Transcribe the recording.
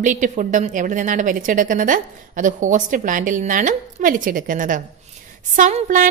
Complete ഫുഡും എവിടെ നിന്നാണ് വലിച്ചെടുക്കുന്നത്? അത് ഹോസ്റ്റ് പ്ലാന്റിൽ നിന്നാണ് വലിച്ചെടുക്കുന്നത്. Some plant.